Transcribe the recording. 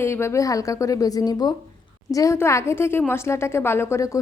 এইভাবে হালকা করে ভেজে নিব। যেহেতু আগে থেকে মশলাটাকে ভালো করে।